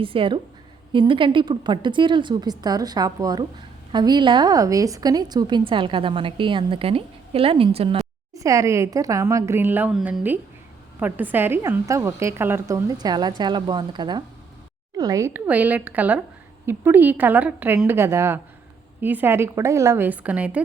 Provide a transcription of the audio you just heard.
తీశారు. ఎందుకంటే ఇప్పుడు పట్టు చీరలు చూపిస్తారు షాప్ వారు, అవి ఇలా వేసుకొని చూపించాలి కదా మనకి, అందుకని ఇలా నించున్నారు. ఈ శారీ అయితే రామా గ్రీన్లా ఉందండి. పట్టు శారీ అంతా ఒకే కలర్తో ఉంది, చాలా చాలా బాగుంది కదా. Light violet colour, ఇప్పుడు ఈ కలర్ ట్రెండ్ కదా. ఈ శారీ కూడా ఇలా వేసుకుని అయితే.